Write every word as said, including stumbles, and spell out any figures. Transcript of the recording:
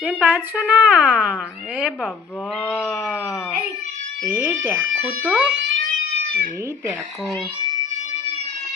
তুমি পাচ্ছ না? এ বাবা, এই দেখো তো, এই দেখো।